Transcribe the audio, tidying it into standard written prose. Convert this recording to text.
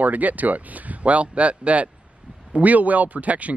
To get to it. Well, that wheel well protection